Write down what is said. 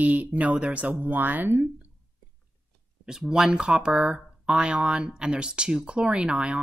We know there's one copper ion and there's two chlorine ions.